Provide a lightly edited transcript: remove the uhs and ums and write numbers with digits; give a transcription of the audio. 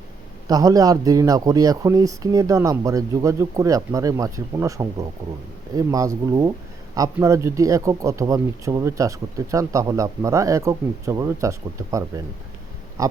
তাহলে আর দেরি না করে এখনই স্ক্রিনে দেওয়া নাম্বারে যোগাযোগ করে আপনারা এই মাছের পোনা সংগ্রহ করুন। এই মাছগুলো আপনারা যদি একক অথবা মিশ্রভাবে চাষ করতে চান, তাহলে আপনারা একক মিশ্রভাবে চাষ করতে পারবেন।